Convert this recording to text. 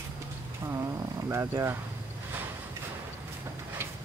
Đã chưa?